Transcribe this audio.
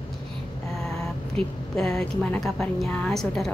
Gimana kabarnya saudara?